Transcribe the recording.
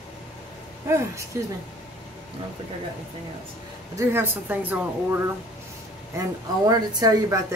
Oh, excuse me. I don't think I got anything else. I do have some things on order, and I wanted to tell you about